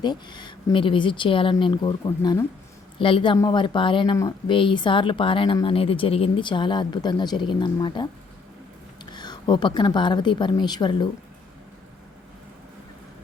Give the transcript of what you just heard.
మీరు విజిట్ చేయాలని నేను కోరుకుంటున్నాను. లలిత అమ్మవారి పారాయణం 1000 సార్లు పారాయణం అనేది జరిగింది. చాలా అద్భుతంగా జరిగిందనమాట. ఓ పక్కన పార్వతీ పరమేశ్వరులు.